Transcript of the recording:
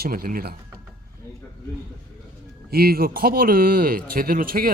하시면 됩니다. 이거 커버를 제대로 체결.